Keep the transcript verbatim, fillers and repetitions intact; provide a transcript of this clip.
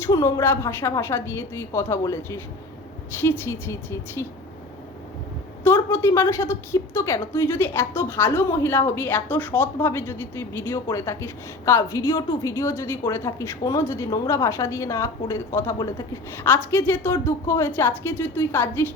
নোংরা ভাষা ভাষা দিয়ে তুই কথা বলেছিস। ছি ছি ছি ছি ছি, তোর প্রতি মানুষ এত ক্ষিপ্ত কেন? তুই যদি এত ভালো মহিলা হবি, এত সৎভাবে যদি তুই ভিডিও করে থাকিস, video two video যদি করে থাকিস, কোনো যদি নোংরা ভাষা দিয়ে না করে কথা বলে থাকিস, আজকে যে তোর দুঃখ হয়েছে, আজকে যে তুই কাঁদছিস।